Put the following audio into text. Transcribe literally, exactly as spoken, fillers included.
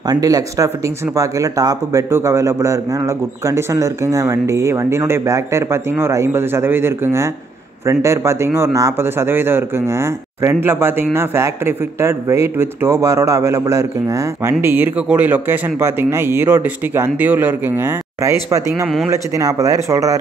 வண்டியில் எக்ஸ்ட்ரா ஃபிட்டிங்ஸ்னு பார்க்கல டாப்பு பெட்டுக்கு அவைலபிளாக இருக்குங்க. நல்லா குட் கண்டிஷனில் இருக்குங்க வண்டி. வண்டியினுடைய பேக் டயர் பார்த்தீங்கன்னா ஒரு ஐம்பது சதவீதம் இருக்குங்க. ஃப்ரண்ட் டயர் பார்த்தீங்கன்னா ஒரு நாற்பது சதவீதம் இருக்குங்க. ஃப்ரண்ட்டில் பார்த்தீங்கன்னா factory fitted weight with to பாரோட அவைலபிளாக இருக்குங்க. வண்டி இருக்கக்கூடிய லொக்கேஷன் பார்த்தீங்கன்னா ஈரோடு டிஸ்ட்ரிக்ட் அந்தியூரில் இருக்குங்க. ப்ரைஸ் பார்த்தீங்கன்னா மூணு லட்சத்தி நாற்பதாயிரம் சொல்கிறாரு.